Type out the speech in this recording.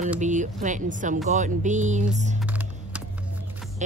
Going to be planting some garden beans.